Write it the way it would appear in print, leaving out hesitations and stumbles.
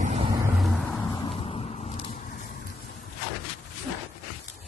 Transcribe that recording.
(no speech)